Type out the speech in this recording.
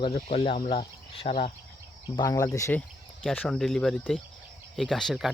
যোগাযোগ করলে আমরা সারা বাংলাদেশে ক্যাশ অন ডেলিভারিতে এই ঘাসের।